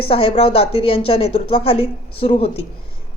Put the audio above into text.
साहेबराव दातीर यांच्या नेतृत्वाखाली सुरू होती.